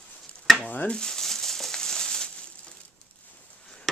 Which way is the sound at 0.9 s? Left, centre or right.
Centre.